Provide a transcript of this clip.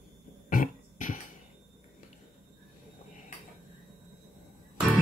(no speech)